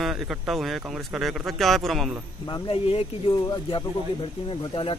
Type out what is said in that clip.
इकट्ठा हुए हैं कांग्रेस कार्यकर्ता, क्या है पूरा मामला? मामला ये है कि जो अध्यापकों की भर्ती में घोटाला।